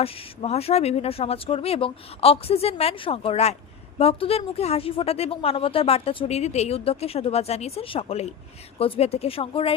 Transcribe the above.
মহাশয়, বিভিন্ন সমাজকর্মী এবং অক্সিজেন ম্যান শঙ্কর রায়। ভক্তদের মুখে হাসি ফোটাতে এবং মানবতার বার্তা ছড়িয়ে দিতে এই উদ্যোগকে সাধুবাদ জানিয়েছেন সকলেই। কোচবিহার থেকে শঙ্কর রায়।